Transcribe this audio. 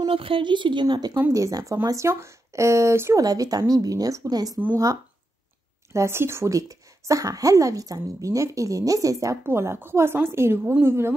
بخير. جيت اليوم نعطيكم des informations sur la vitamine B9 ولا نسموها l'acide folique. صح، هل la vitamine B9 elle est nécessaire pour la croissance et le renouvellement.